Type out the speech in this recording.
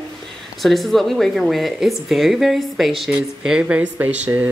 So this is what we're working with. It's very, very spacious. Very, very spacious.